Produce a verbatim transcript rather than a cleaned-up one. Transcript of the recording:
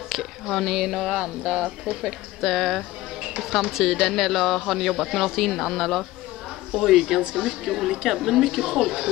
Okej. Har ni några andra projekt eh, i framtiden eller har ni jobbat med något innan eller? Oj, ganska mycket olika, men mycket.